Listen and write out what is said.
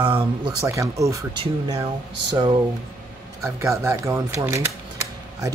Looks like I'm 0 for 2 now, so I've got that going for me. I